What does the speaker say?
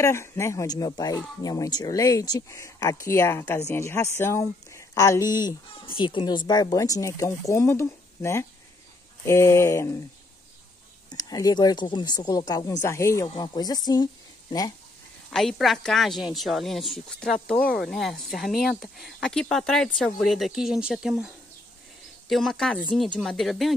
Né, onde meu pai e minha mãe tiram leite. Aqui a casinha de ração. Ali ficam meus barbantes, né, que é um cômodo, né? Ali agora que eu começou a colocar alguns arreios, alguma coisa assim, né? Aí pra cá, gente, ó, ali fica o trator, né, as ferramentas. Aqui pra trás desse arvoredo aqui, a gente já tem uma casinha de madeira bem